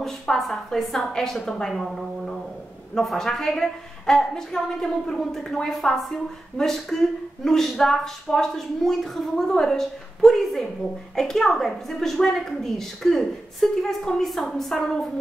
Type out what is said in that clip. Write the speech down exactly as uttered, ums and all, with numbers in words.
Espaço à reflexão, esta também não, não, não, não faz à regra, uh, mas realmente é uma pergunta que não é fácil, mas que nos dá respostas muito reveladoras. Por exemplo, aqui alguém, por exemplo, a Joana, que me diz que se tivesse como missão começar um novo